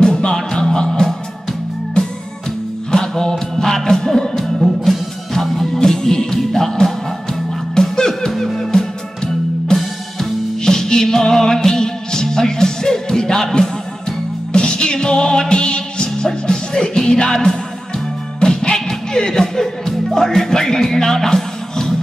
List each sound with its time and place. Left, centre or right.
0.0 s music: left
2.9 s music: centre
9.8 s music: centre
10.6 s music: centre